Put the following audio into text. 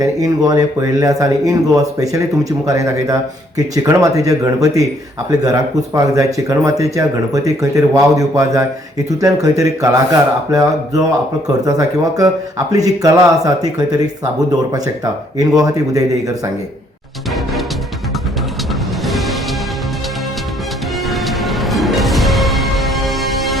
In गोवान हें पळयल्लें आसा आनी इन गोवा स्पेशली तुमचे मुखार हें दाखयता की चिकणमातयेचे गणपती आपल्या घराक पुजपाक जाय, चिकणमातयेच्या गणपतीक खंय तरी वाव दिवपाक जाय. हितूंतल्यान खंय तरी कलाकार आपल्या जो आपलो खर्च आसा किंवा आपली जी कला आसा ती खंय तरी साबूत दवरपाक शकता. इन गोवा खातीर उदय देयकर, सांगे.